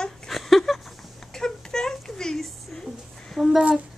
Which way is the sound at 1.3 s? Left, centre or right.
Centre.